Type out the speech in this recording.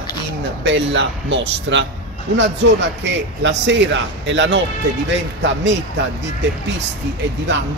in bella mostra. Una zona che la sera e la notte diventa meta di teppisti e di vandali.